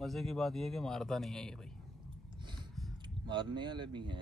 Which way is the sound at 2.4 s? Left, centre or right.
Centre.